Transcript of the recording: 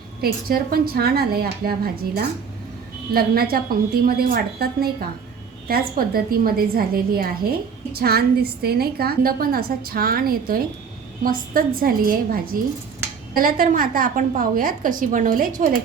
Texture पण छान आलं आहे आपल्या भाजीला. लग्नाच्या पंक्तीमध्ये वाढतात नाही का, त्याच पद्धतीमध्ये झालेली आहे. छान दिसते नाही का, रंग पण असा छान येतोय, मस्तच झाली आहे भाजी. चला तर मग आता आपण पाहूयात कशी बनवले छोले.